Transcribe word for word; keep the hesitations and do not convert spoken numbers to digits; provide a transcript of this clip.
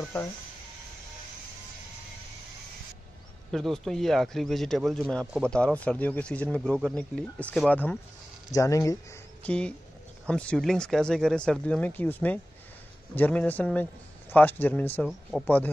करता है। फिर दोस्तों ये आखिरी वेजिटेबल जो मैं आपको बता रहा हूँ सर्दियों के सीज़न में ग्रो करने के लिए। इसके बाद हम जानेंगे कि हम सीडलिंग्स कैसे करें सर्दियों में कि उसमें जर्मिनेशन में फास्ट जर्मिनेशन हो और पौधे।